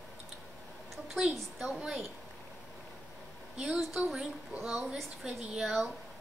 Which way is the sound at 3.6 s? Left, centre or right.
Centre.